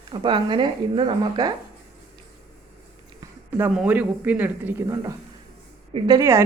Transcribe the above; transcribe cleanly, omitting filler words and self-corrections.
അപ്പോൾ അങ്ങനെ ഇന്ന് നമുക്ക് എന്താ മോര് കുപ്പിയിൽ നിന്ന് എടുത്തിരിക്കുന്നുണ്ടോ. ഇഡ്ഡലി.